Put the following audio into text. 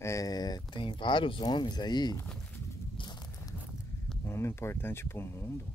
Tem vários homens aí, um homem importante pro mundo.